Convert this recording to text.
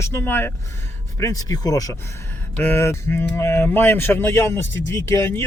Має. В принципі, хороша. Маємо ще в наявності дві Kia.